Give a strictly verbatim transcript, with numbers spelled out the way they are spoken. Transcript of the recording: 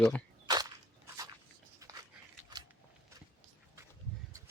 જો.